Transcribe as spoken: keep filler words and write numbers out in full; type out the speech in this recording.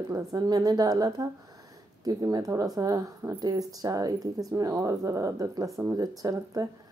लहसुन मैंने डाला था क्योंकि मैं थोड़ा सा टेस्ट चाह रही थी कि इसमें और ज़रा अदरक लहसुन मुझे अच्छा लगता है।